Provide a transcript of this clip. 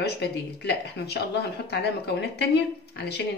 العشبه ديت، لا إحنا ان شاء الله هنحط عليها مكونات تانية علشان.